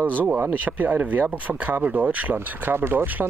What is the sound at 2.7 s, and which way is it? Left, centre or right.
Speech, right.